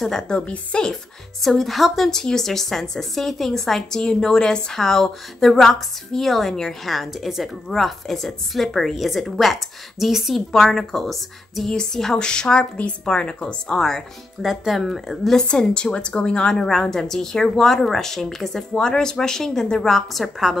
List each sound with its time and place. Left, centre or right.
0.3 s a woman's voice: left
1.4 s a woman's voice: centre
2.0 s a woman's voice: centre
10.5 s a woman's voice: centre
14.4 s a woman's voice: centre
15.3 s a woman's voice: centre
19.9 s a woman's voice: centre